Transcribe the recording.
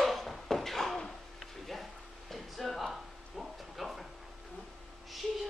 But yeah. Didn't deserve that. What? It's my girlfriend. Come on. She's